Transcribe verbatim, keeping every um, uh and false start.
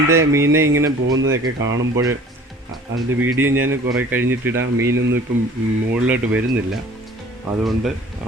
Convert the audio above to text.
മീനെ ഇങ്ങനെ പോകുന്നതൊക്കെ കാണുമ്പോൾ അതിന്റെ വീഡിയോ ഞാൻ കുറേ കഴിഞ്ഞിട്ടിടാം. മീനൊന്നും ഇപ്പം മുകളിലോട്ട് വരുന്നില്ല, അതുകൊണ്ട്.